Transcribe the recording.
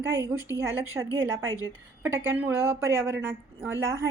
काही गोष्टी ह्या लक्षात घ्यायला पाहिजेत. फटाक्यांमुळं पर्यावरणाला.